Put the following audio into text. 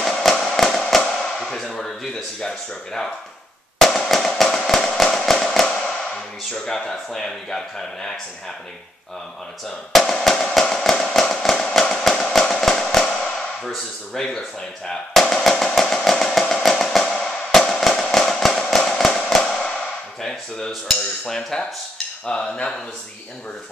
Because in order to do this, you got to stroke it out. And when you stroke out that flam, you got kind of an accent happening on its own. Versus the regular flam tap. Okay, so those are your flam taps. And that one was the inverted flam.